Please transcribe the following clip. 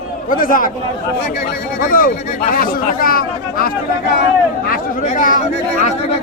কত স্যার? কত? 800 টাকা, 800 টাকা, 800 টাকা, 800 টাকা।